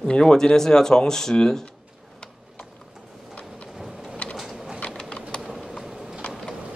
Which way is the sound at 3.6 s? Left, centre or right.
Centre.